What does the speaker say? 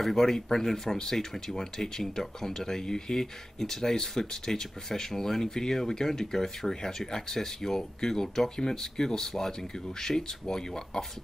Everybody, Brendan from c21teaching.com.au here. In today's Flipped Teacher Professional Learning video, we're going to go through how to access your Google Documents, Google Slides and Google Sheets while you are